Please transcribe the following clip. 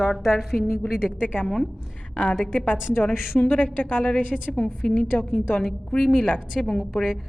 জর্দার ফিরনিগুলি দেখতে কেমন। দেখতে পাচ্ছেন যে অনেক সুন্দর একটা কালার এসেছে এবং ফিরনিটাও কিন্তু অনেক ক্রিমি লাগছে এবং উপরে।